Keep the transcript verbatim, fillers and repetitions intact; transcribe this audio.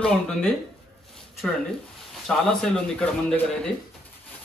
లో ఉంటుంది. చూడండి, చాలా సేల్ ఉంది ఇక్కడ మన దగ్గర ఇది.